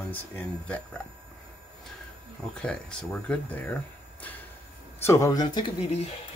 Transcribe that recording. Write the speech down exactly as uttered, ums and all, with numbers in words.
One's in VetWrap. Okay, so we're good there. So if I was gonna take a V D